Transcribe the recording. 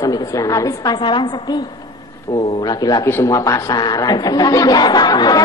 Sampai kesiangan? Habis pasaran sepi. Oh, laki-laki semua pasaran. Iya, biasa.